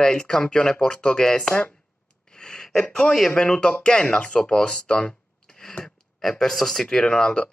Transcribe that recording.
Il campione portoghese. E poi è venuto Ken al suo posto per sostituire Ronaldo.